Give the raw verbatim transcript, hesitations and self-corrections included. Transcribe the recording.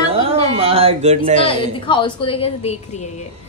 Oh my goodness. दिखाओ इसको, देखिए, देख रही है ये।